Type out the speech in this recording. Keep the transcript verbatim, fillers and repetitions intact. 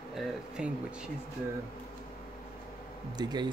uh, thing, which is the the guy.